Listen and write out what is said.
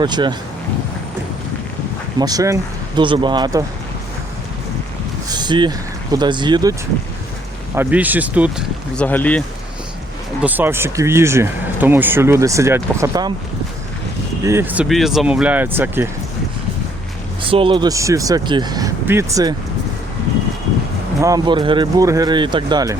Короче, машин дуже багато. Всі кудись їдуть, а більшість тут взагалі доставщиків їжі, тому що люди сидять по хатам і собі замовляють всякі солодощі, всякі піци, гамбургери, бургери і так далі.